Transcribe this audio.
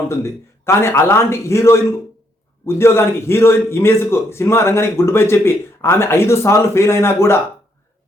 ఉంటుంది. కానీ అలాంటి హీరోయిన్ ఉద్యోగానికి, హీరోయిన్ ఇమేజ్కు, సినిమా రంగానికి గుడ్ బై చెప్పి ఆమె 5 సార్లు ఫెయిల్ అయినా కూడా.